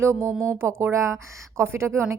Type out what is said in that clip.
Momo, pakora, coffee toffee অনেক।